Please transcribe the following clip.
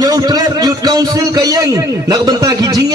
Hynñiewtrep Youth Council ka ïeng na ka bynta ki jingeh.